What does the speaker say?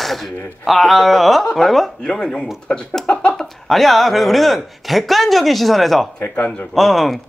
하지. 아, 어? 뭐라고? 이러면 욕 못하지. 아니야. 그래도 우리는 객관적인 시선에서. 객관적으로.